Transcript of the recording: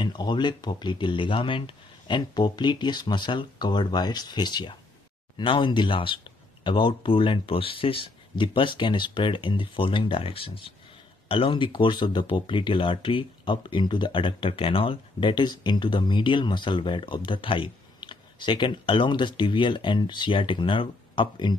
An oblique popliteal ligament and popliteus muscle covered by its fascia. Now in the last, about purulent processes, the pus can spread in the following directions. Along the course of the popliteal artery up into the adductor canal, that is into the medial muscle bed of the thigh. Second, along the tibial and sciatic nerve up into